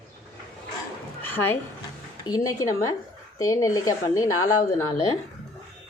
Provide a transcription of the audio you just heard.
Hi, இன்றைக்கி நம்ம தேன் நெல்லிக்காய் பண்ணி நாலாவது நாள்.